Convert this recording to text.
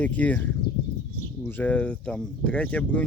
Які вже там третя брунька.